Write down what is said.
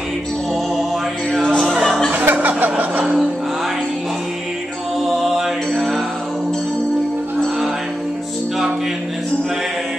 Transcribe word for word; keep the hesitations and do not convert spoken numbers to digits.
Oil. I need oil. I'm stuck in this place.